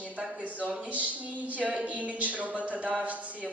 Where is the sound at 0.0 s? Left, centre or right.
Right.